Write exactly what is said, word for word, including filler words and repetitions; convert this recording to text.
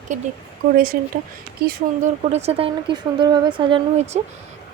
Decoration -টা কি সুন্দর করেছে, তাই না? কি সুন্দর ভাবে সাজানো হয়েছে।